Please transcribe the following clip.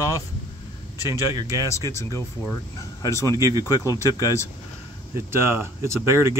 Off, change out your gaskets and go for it. I just want to give you a quick little tip, guys. It's a bear to get.